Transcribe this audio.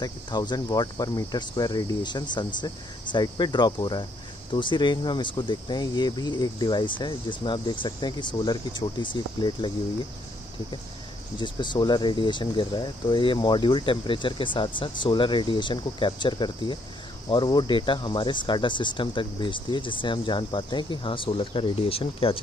है कि 1000 watt per metre square radiation sun से साइट पे ड्रॉप हो रहा है। तो उसी रेंज में हम इसको देखते हैं। ये भी एक डिवाइस है जिसमें आप देख सकते हैं कि सोलर की छोटी सी एक प्लेट लगी हुई है, ठीक है, जिस पे सोलर रेडिएशन गिर रहा है। तो ये मॉड्यूल टेम्परेचर के साथ साथ सोलर रेडिएशन को कैप्चर करती है और वो डेटा हमारे स्काडा सिस्टम तक भेजती है, जिससे हम जान पाते हैं कि हाँ सोलर का रेडिएशन क्या चल।